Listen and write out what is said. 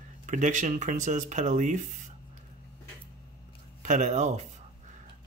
Prediction Princess Petaleaf. Peta Elf.